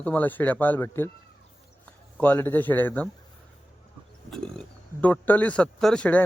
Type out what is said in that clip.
तुम्हाला शेळ्या पाहायला भेटतील, क्वालिटीच्या शेळ्या एकदम. टोटली 70 शेळ्या.